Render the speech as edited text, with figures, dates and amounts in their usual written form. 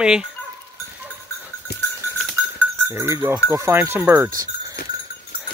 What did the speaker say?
Me. There you go. Go find some birds.